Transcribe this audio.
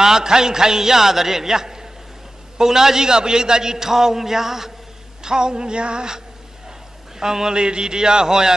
ခိုင်းခိုင်းရတဲ့ဗျာ။ ပုဏ္ဏားကြီးက ပရိသတ်ကြီး ထောင်ဗျာ ထောင်ဗျာ။ အမလေး ဒီတရားဟောရ။